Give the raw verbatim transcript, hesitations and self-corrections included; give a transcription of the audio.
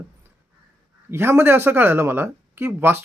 ह्यामध्ये असं कळालं मला की वास्तू.